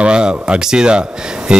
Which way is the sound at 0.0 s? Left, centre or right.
Right.